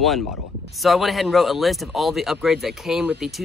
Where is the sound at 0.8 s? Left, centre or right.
Centre.